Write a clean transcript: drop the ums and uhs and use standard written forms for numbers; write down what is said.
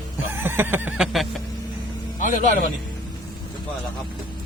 เอาเรียบร้อยแล้ววันนี้ เรียบร้อยแล้วครับ